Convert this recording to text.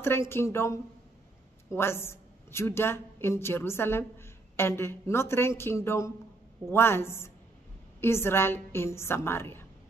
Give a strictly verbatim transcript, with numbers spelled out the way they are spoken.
Northern Kingdom was Judah in Jerusalem, and the Northern Kingdom was Israel in Samaria.